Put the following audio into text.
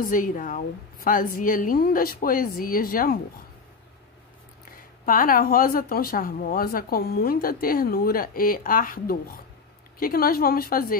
Roseiral fazia lindas poesias de amor. Para a rosa tão charmosa, com muita ternura e ardor. O que que nós vamos fazer?